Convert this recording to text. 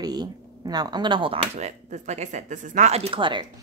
No, I'm going to hold on to it. This, like I said, this is not a declutter.